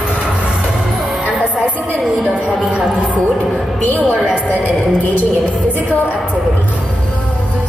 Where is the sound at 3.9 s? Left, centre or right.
Left.